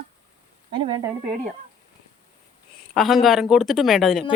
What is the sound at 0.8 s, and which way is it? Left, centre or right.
Speech, centre.